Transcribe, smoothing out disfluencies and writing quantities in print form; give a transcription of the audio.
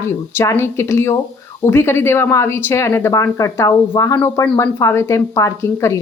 ચાની કિટલીઓ ઊભી કરી દેવામાં આવી છે અને દબાણકર્તાઓ વાહનો પણ મન ફાવે તેમ પાર્કિંગ કરી.